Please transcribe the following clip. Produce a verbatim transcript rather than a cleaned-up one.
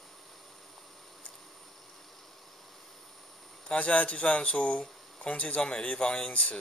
它现在计算出空气中每立方英尺。